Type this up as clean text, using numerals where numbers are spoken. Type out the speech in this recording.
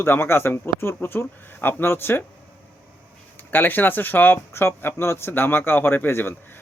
ধামাকা আছে এবং প্রচুর প্রচুর আপনার হচ্ছে কালেকশন আছে, সব সব আপনার হচ্ছে ধামাকা অফারে পেয়ে যাবেন।